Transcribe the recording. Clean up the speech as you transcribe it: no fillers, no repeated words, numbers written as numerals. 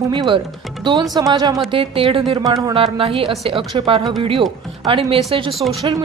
भूमीवर दोन समाजामध्ये तेढ निर्माण होणार नाही असे आक्षेपार्ह व्हिडिओ आणि मेसेज सोशल.